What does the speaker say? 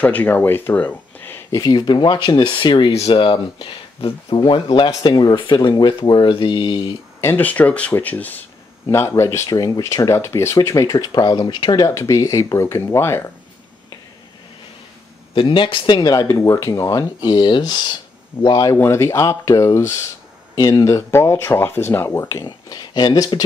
Trudging our way through. If you've been watching this series, the last thing we were fiddling with were the end-of-stroke switches not registering, which turned out to be a switch matrix problem, which turned out to be a broken wire. The next thing that I've been working on is why one of the optos in the ball trough is not working. And this particular